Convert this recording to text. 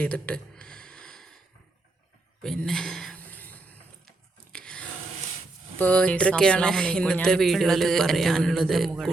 ചെയ്തിട്ട്. പിന്നെ ഇപ്പോൾ ഇത്രയൊക്കെയാണ് ഇന്നത്തെ വീഡിയോയിൽ പറയാനുള്ളത്.